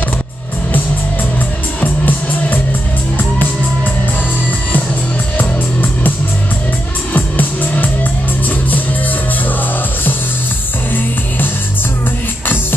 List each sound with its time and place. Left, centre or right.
1.8 s music: left
5.4 s music: left
7.2 s music: left